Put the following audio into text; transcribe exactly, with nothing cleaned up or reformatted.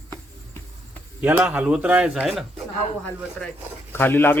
याला हलवत राहायचं आहे ना? हो, हलवत राहायचं. खाली लागलं.